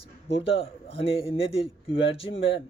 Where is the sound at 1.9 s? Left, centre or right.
Left.